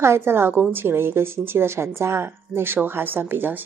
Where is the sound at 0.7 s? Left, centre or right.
Right.